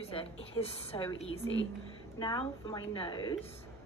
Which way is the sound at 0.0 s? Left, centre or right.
Left.